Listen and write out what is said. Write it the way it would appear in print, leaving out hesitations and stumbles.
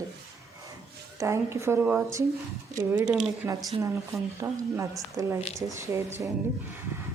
Thank you for watching. ఈ video మీకు నచ్చింది అనుకుంటా. నచ్చితే లైక్ చేసి షేర్ చేయండి.